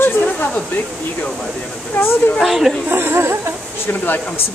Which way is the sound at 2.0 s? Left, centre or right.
Left.